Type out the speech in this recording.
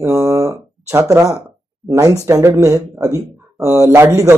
छात्रा 9th standard में है अभी, लाडली।